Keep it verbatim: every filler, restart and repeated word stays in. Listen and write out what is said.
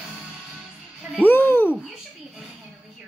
Of anyone, Woo! you should be able to handle the hero.